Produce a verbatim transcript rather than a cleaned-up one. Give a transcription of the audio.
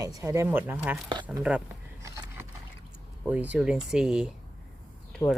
ใช้ได้หมดนะคะสำหรับ ปุ๋ยจุลินทรีย์ ถั่ว